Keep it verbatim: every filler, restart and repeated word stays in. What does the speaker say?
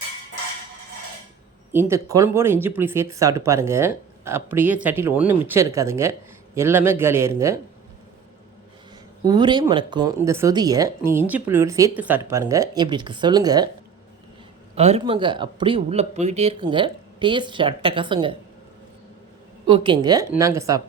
இந்த குழம்போட இஞ்சி புளி சேர்த்து சாப்பிட்டு பாருங்கள். அப்படியே சட்டியில் ஒன்றும் மிச்சம் இருக்காதுங்க, எல்லாமே காலியாயிருங்க. ஊரே மணக்கும் இந்த சொதியை நீங்கள் இஞ்சி புளியோடு சேர்த்து சாப்பிட்டு பாருங்கள், எப்படி இருக்குது சொல்லுங்கள். அருமைங்க, அப்படியே உள்ளே போயிட்டே இருக்குங்க. டேஸ்ட் அட்டகாசங்க. ஓகேங்க, நாங்கள் சாப்பிட்டு.